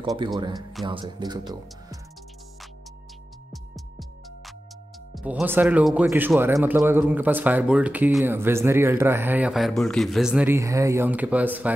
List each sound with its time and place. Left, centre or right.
0.0 s speech: centre
5.1 s speech: centre